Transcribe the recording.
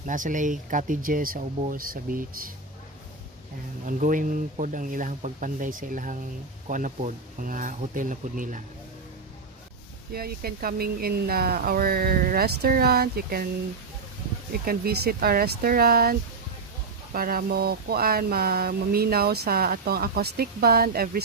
Naa sila'y cottages sa ubos sa beach. And ongoing pod ang ilahang pagpanday sa ilahang kuan na pod, mga hotel na pod nila. Yeah, you can coming in our restaurant. You can visit our restaurant para mo kuan maminaw sa atong acoustic band every.